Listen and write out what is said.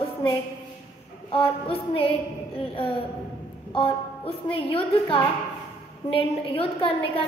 उसने युद्ध करने का।